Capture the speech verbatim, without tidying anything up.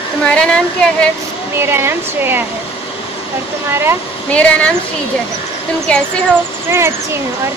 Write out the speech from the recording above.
तुम्हारा नाम क्या है? मेरा नाम श्रेया है। और तुम्हारा? मेरा नाम श्रीजा है। तुम कैसे हो? मैं अच्छी हूँ। और।